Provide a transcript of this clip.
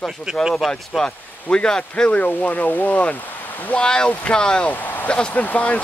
Special trilobite spot. We got Paleo 101, Wild Kyle, Dustin Finds.